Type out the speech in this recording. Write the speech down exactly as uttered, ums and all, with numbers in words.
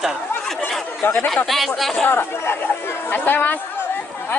Kok kene kok kene ora. Es teh, Mas.